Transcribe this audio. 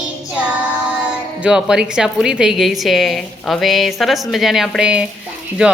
જો પરીક્ષા પૂરી થઈ ગઈ છે, હવે સરસ મજાને આપણે જો.